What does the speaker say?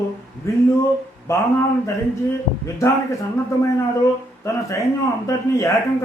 విల్లు బాణాలను ధరించి యుద్ధానికి సన్నద్ధమైనాడు. తన సైన్యం అంతటినీ ఏకం.